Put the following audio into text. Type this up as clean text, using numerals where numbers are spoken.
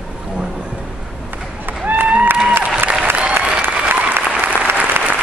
Come on back.